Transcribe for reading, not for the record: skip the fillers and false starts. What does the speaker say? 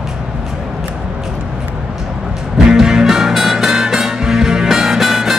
(no speech)